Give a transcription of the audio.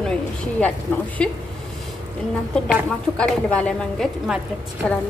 ነው፣ ሽያጭ ነው። እሺ፣ እናንተ እንዳቅማችሁ ቀለል ባለ መንገድ ማድረግ ትችላላችሁ።